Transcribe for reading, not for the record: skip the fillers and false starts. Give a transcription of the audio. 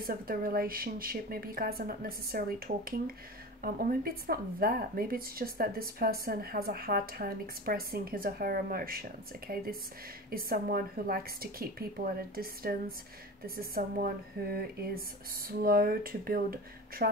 Of the relationship, maybe you guys are not necessarily talking, or maybe it's not that. Maybe it's just that this person has a hard time expressing his or her emotions, okay? This is someone who likes to keep people at a distance. This is someone who is slow to build trust.